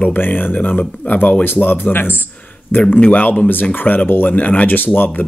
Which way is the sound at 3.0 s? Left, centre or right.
Left.